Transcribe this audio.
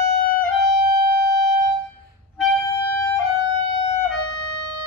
(no speech)